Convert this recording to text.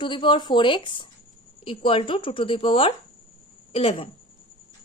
To the power 4x equal to 2 to the power 11.